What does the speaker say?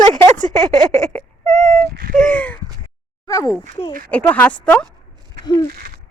গেছে। বাবু একটু হাসতো।